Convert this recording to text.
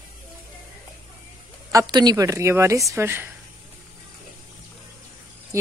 अब तो नहीं पड़ रही है बारिश, पर।